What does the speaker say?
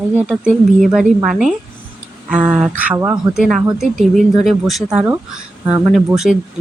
জায়গাটাতে বিয়েবাড়ি মানে খাওয়া হতে না হতে টেবিল ধরে বসে তারও মানে বসে।